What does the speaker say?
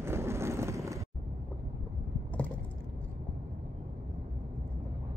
(no speech)